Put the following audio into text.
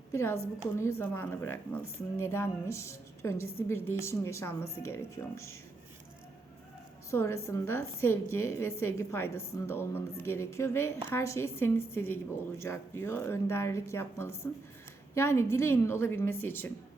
Biraz bu konuyu zamana bırakmalısın. Nedenmiş? Öncesinde bir değişim yaşanması gerekiyormuş. Sonrasında sevgi ve sevgi paydasında olmanız gerekiyor ve her şey senin istediği gibi olacak diyor. Önderlik yapmalısın. Yani dileğinin olabilmesi için.